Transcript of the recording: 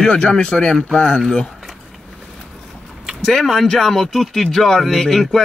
Io già mi sto riempendo. Se mangiamo tutti i giorni in